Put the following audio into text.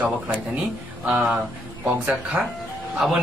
Choba khlaithani kokjak kha. Aboni.